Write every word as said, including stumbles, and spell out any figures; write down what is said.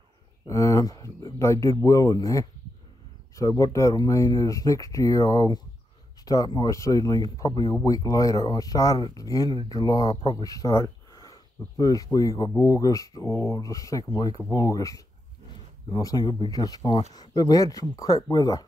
Um, they did well in there. So what that'll mean is next year I'll start my seedling probably a week later. I started at the end of July. I'll probably start the first week of August or the second week of August. And I think it'll be just fine. But we had some crap weather.